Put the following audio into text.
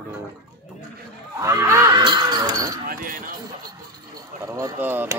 తర్వాత.